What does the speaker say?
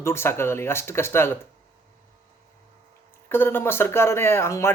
ದುಡ್ಡು ಸಾಕಾಗಲ್ಲ ಈಗ, ಅಷ್ಟು ಕಷ್ಟ ಆಗುತ್ತೆ. ಯಾಕಂದರೆ ನಮ್ಮ ಸರ್ಕಾರನೇ ಹಂಗೆ ಮಾಡಿ.